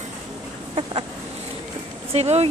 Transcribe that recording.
See, little.